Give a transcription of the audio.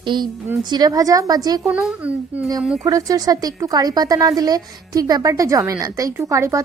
এই চিড়ে ভাজা বা যে কোনো মুখরোচকের সাথে একটু কারি পাতা না দিলে ঠিক ব্যাপারটা জমে না, তাই একটু কারি পাতা।